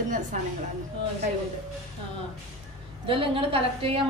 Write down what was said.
സാധനങ്ങളാണ് കൈകൊണ്ട്. ഇതെല്ലാം നിങ്ങൾ കളക്ട് ചെയ്യാൻ.